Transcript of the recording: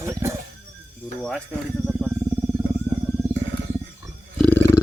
ದುರ್ವಾಸನೆ ಹೊಡಿತದಪ್ಪ.